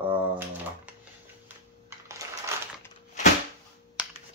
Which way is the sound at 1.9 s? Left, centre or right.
Centre.